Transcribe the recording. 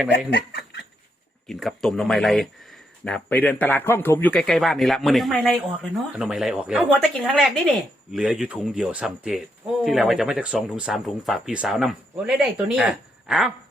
ไหนนี่ กินกับต้มหน่อไม้ไรนะครับไปเดินตลาดคลองถมอยู่ใกล้ๆบ้านนี่ละมื้อนี้ ทำไมไรออกเลยเนาะ หน่อไม้ไรออกแล้ว เอาหัวตะกินครั้งแรกดินี่ เหลืออยู่ถุงเดียวซ้ำเจ โอ้ ที่แล้วว่าจะมาจากสองถุงสามถุงฝากพี่สาวนำ โอ้เลยได้ตัวนี้ อ่ะเอา